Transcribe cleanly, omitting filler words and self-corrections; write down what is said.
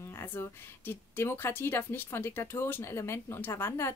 Also die Demokratie darf nicht von diktatorischen Elementen unterwandert.